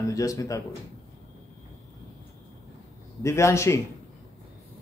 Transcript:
Jasmita Kohli. Divyanshi.